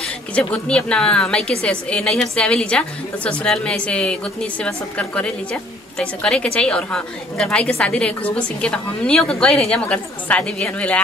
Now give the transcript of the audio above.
कि जब गोतनी अपना मायके से नैहर से आवे लीजा तो ससुराल में ऐसे गोतनी सेवा सत्कार करे लीजा, तो ऐसे करे के चाहिए। और हाँ, इनकर भाई के शादी रहे खुशबू सिंह के, तो हमनियों के गए रही जा, मगर शादी बियाह भेला।